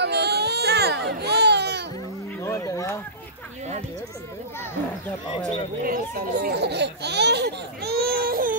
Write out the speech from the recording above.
No, ya.